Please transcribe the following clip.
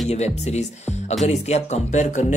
ये web series. अगर इसकी आप कंपेयर करने